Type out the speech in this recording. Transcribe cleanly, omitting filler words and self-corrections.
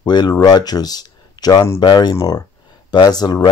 Will Rogers, John Barrymore, Basil.